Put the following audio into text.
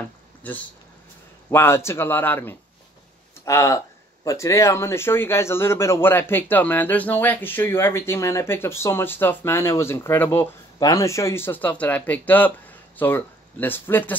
Just, wow, it took a lot out of me. But today I'm going to show you guys a little bit of what I picked up, man. There's no way I can show you everything, man. I picked up so much stuff, man. It was incredible. But I'm going to show you some stuff that I picked up. So let's flip the